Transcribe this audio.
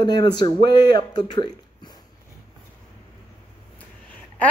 Bananas are way up the tree.